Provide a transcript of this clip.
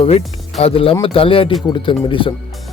அது இல்லாமல் தலையாட்டி கொடுத்த மெடிசன்.